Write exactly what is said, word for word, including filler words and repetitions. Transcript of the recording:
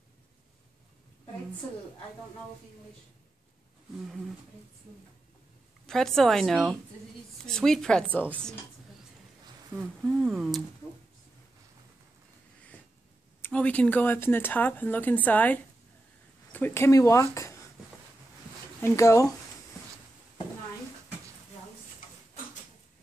Pretzel, I don't know of English. Mm-hmm. Pretzel. Pretzel, I know. Sweet, it's Sweet pretzels. Sweet. Mm-hmm. Oh, we can go up in the top and look inside. Can we, can we walk and go? Nine. Raus.